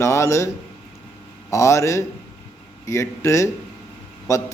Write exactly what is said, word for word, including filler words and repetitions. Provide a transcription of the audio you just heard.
நாலு ஆறு எட்டு பத்து.